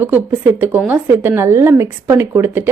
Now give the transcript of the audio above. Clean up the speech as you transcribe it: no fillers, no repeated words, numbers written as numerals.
உப்பு சேர்த்துக்கோங்க. சேர்த்து நல்லா மிக்ஸ் பண்ணி கொடுத்துட்டு.